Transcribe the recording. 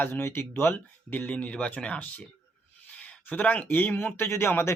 রাজনৈতিক দল দিল্লি নির্বাচনে আসছে। সুতরাং এই মুহূর্তে যদি আমাদের